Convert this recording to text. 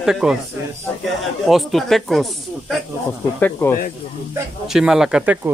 Tecos. Ostutecos. Ostutecos. Chimalacatecos.